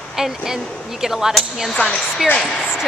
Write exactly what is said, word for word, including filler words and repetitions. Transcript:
And, and you get a lot of hands-on experience too.